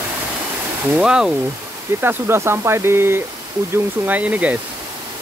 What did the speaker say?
Wow, kita sudah sampai di ujung sungai ini guys.